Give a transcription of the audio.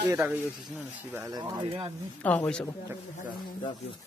यताको यो खिच्नु न शिवालय। भइसक्यो।